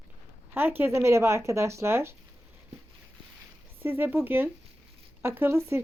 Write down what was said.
Herkese merhaba arkadaşlar. Size bugün akıllı sirke